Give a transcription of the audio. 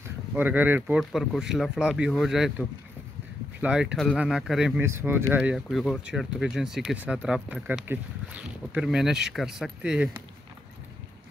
और अगर एयरपोर्ट पर कुछ लफड़ा भी हो जाए तो फ़्लाइट अल्लाह ना करे मिस हो जाए या कोई और छेड़, तो एजेंसी के साथ राब्ता करके और फिर मैनेज कर सकते हैं।